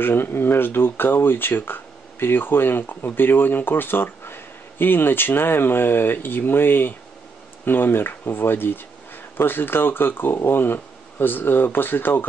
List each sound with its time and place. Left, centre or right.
0.0 s speech: left